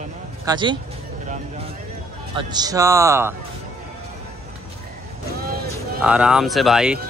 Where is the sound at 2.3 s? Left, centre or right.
Centre.